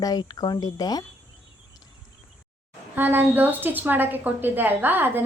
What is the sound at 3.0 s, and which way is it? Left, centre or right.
A woman's voice, right.